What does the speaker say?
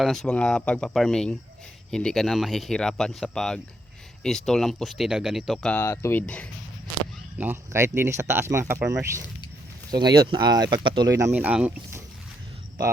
Sa mga pagpa-farming, hindi ka na mahihirapan sa pag-install ng poste na ganito ka tuwid, no? Kahit din sa taas, mga ka-farmers. So ngayon, ipagpatuloy namin ang